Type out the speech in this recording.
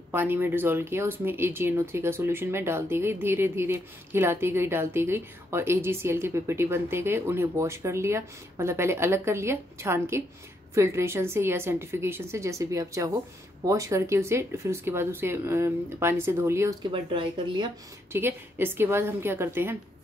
पानी में डिजोल्व किया, उसमें AgNO3 का सोल्यूशन मैं डालती गई, धीरे धीरे हिलाती गई, डालती गई और AgCl के PPT बनते गए। उन्हें वॉश कर लिया, मतलब पहले अलग कर लिया छान के, फिल्ट्रेशन से या सेंट्रीफ्यूगेशन से, जैसे भी आप चाहो, वॉश करके उसे फिर उसके बाद उसे पानी से धो लिया, उसके बाद ड्राई कर लिया, ठीक है। इसके बाद हम क्या करते हैं,